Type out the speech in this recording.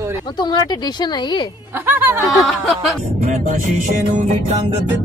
वो तुम्हारा ट्रेडिशन है ये। मैं शीशे नूं भी टंग।